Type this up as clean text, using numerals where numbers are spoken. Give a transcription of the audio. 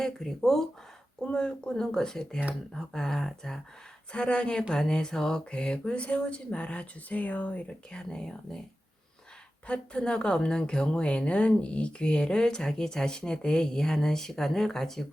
그리고 꿈을 꾸는 것에 대한 허가. 자, 사랑에 관해서 계획을 세우지 말아 주세요. 이렇게 하네요. 네. 파트너가 없는 경우에는 이 기회를 자기 자신에 대해 이해하는 시간을 가지고.